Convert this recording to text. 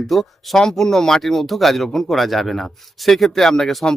কিন্তু সম্পূর্ণ মাটির মধ্যে গাছ রোপণ করা যাবে না। সেক্ষেত্রে আপনাকে।